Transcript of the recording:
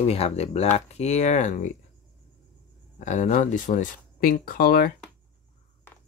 We have the black here, and we, I don't know, this one is pink color.